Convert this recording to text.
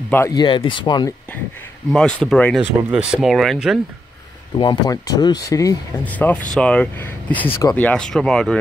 But yeah, this one, most of the Barinas were the smaller engine, the 1.2 City and stuff. So this has got the Astra motor